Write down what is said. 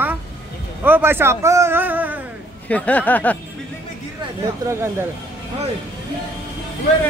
ओ भाई साहब, बिल्डिंग में गिर रहा है। मेट्रो के अंदर।